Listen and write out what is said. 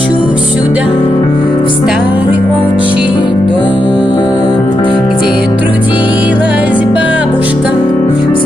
Сюда, в старый отчий дом, где трудилась бабушка.